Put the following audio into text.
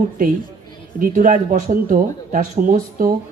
মুহূর্তেই ঋতুরাজ বসন্ত তার সমস্ত।